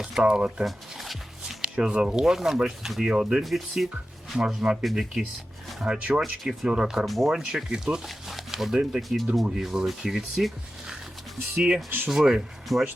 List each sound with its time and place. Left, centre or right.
0.2 s speech: centre
0.6 s music: centre
1.6 s speech: centre
3.4 s speech: centre
4.4 s speech: centre
4.8 s speech: centre
5.8 s speech: right
6.4 s speech: centre
6.7 s speech: centre
7.0 s speech: centre
8.0 s a sound: centre
9.0 s speech: centre
12.0 s speech: centre
12.7 s speech: centre